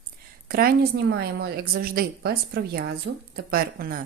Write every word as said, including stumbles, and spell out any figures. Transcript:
Крайню знімаємо, як завжди, без пров'язу. Тепер у нас